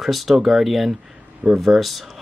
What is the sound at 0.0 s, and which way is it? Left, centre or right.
Speech, centre.